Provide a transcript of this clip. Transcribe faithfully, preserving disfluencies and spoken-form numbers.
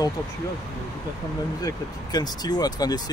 Longtemps que je suis là, j'étais en train de m'amuser avec la petite canne stylo, en train d'essayer.